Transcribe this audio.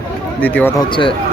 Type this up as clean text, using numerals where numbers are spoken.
দ্বিতীয় কথা হচ্ছে।